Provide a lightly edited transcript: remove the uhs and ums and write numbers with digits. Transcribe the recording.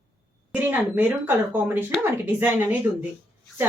Green and maroon colour combination లో మనకి design అనేది ఉంది.